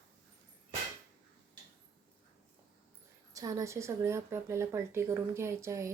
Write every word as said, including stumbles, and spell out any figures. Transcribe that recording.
छान असे सगळे आप्पे आपल्याला पलटी करून घ्यायचे आहेत.